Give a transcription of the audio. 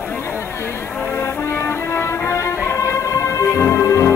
(no speech)